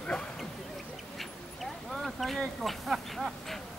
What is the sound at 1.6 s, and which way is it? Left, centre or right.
Speech, centre.